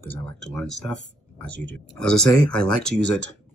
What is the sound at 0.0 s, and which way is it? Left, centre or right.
Speech, centre.